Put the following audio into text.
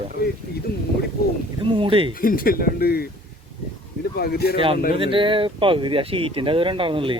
ഇത് മൂടിപ്പോവും. ഇത് മൂടേ. അല്ലാണ്ട് ഇതിന്റെ പകുതി വരെ. അന്ന് ഇതിന്റെ പകുതി ആ ഷീറ്റിന്റെ അതുവരെ ഉണ്ടായിരുന്നില്ലേ?